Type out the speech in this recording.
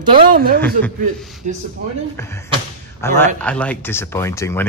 Done. That was a bit disappointing. I like disappointing when